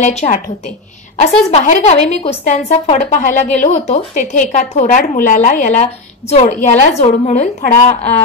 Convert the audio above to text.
आठवते. असंच बाहेरगावी मी कुस्त्यांचा फड पाहायला गेलो होतो. तेथे एका थोराड मुलाला याला जोड याला जोड म्हणून फडा.